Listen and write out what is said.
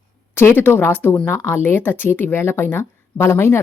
చేతితో వ్రాస్తూ ఉన్న ఆ లేత చేతి వేళ్లపైన బలమైన.